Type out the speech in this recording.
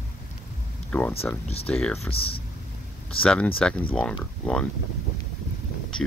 Come on, 7. Just stay here for 7 seconds longer. 1, 2.